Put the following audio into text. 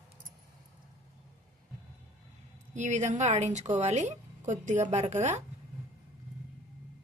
ఈ విధంగా ఆడించుకోవాలి, కొద్దిగా బరకగా.